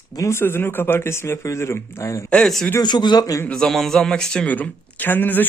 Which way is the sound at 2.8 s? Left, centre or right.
Left.